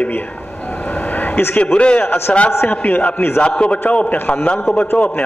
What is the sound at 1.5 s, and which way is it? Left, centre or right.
Speech, left.